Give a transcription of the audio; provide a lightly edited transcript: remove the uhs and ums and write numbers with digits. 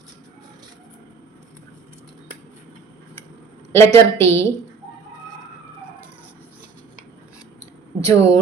Letter T, June.